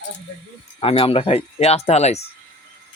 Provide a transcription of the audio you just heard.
আমি আমরা খাই। এ আস্তে হালাইস।